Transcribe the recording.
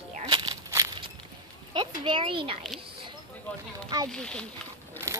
Here. It's very nice, as you can tell.